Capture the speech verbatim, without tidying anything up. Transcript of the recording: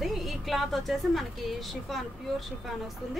ఈ క్లాత్ వచ్చేసి మనకి chiffon, pure chiffon వస్తుంది.